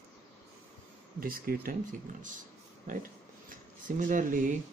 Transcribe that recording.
Discrete time signals, right? Similarly,